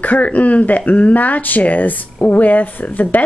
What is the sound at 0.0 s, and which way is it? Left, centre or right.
Speech, left.